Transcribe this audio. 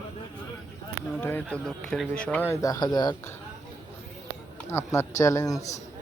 এটাই তো দুঃখের বিষয়। দেখা যাক আপনার চ্যালেঞ্জ।